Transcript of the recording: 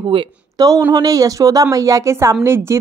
हुए। तो उन्होंने यशोदा मैया के सामने जिद।